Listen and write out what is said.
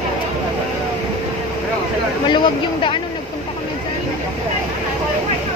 Maluwag yung daan nung nagpunta kami dyan.